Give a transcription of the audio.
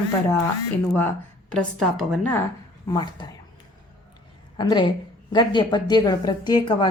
ಪರ ಎನ್ನುವ ಪ್ರಸ್ತಾಪವನ್ನು ಮಾಡ್ತಾರೆ. ಅಂದರೆ ಗದ್ಯ ಪದ್ಯಗಳು ಪ್ರತ್ಯೇಕವಾಗಿ.